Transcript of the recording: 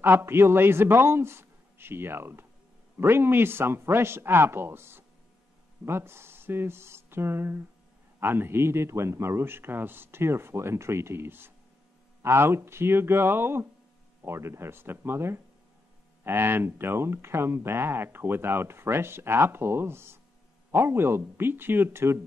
Up, you lazybones, she yelled. Bring me some fresh apples. But, sister... Unheeded went Marushka's tearful entreaties. Out you go, ordered her stepmother, and don't come back without fresh apples, or we'll beat you to